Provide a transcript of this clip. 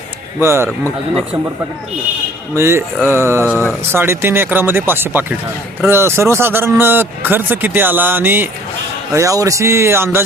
बर, मग अजून एक 100 पॅकेट पडले. म्हणजे 3.5 एकरामध्ये 500 पाकिट. तर सर्वसाधारण खर्च किती आला आणि यावर्षी अंदाज?